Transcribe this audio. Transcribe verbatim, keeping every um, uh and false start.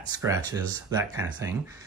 Scratches, that kind of thing.